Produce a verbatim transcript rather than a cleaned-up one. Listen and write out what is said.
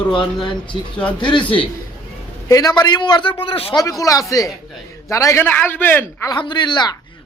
One nine six one three six. এই number imo WhatsApp বন্ধুরা সবই খোলা আছে। যারা এখানে আসবেন, আলহামদুলিল্লাহ।